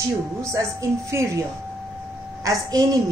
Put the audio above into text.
Jews as inferior, as enemies.